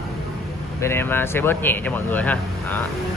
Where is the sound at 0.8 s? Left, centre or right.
Centre.